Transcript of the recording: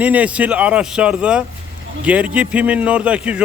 Yeni nesil araçlarda gergi piminin oradaki.